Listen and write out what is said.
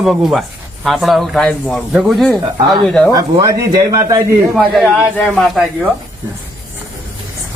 ભગુબા, આપણા એવું થાય જ મોડું. જગુજી, આવજો જાય હો. હા, ભુવાજી, જય માતાજી. જય માતાજી. હા, જય માતાજી હો.